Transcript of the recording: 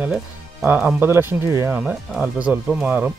50 ലക്ഷം രൂപയാണ്. അല്പം സ്വല്പം മാറും.